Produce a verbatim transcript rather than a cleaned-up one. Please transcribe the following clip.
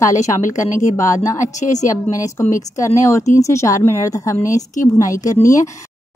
मसाले शामिल करने के बाद ना अच्छे से अब मैंने इसको मिक्स करना है और तीन से चार मिनट तक हमने इसकी भुनाई करनी है।